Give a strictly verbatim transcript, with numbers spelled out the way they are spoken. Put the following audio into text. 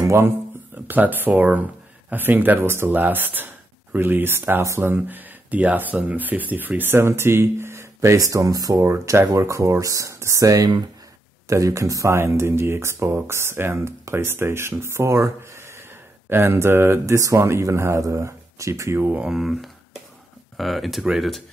One platform, I think that was the last released Athlon, the Athlon fifty-three seventy, based on four Jaguar cores, the same that you can find in the Xbox and PlayStation four. And uh, this one even had a G P U on uh, integrated.